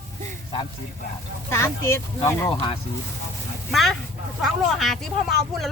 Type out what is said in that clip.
30 บาท 30 2 โล 50 มา2 โล 50 พ่อมาเอาพูดละ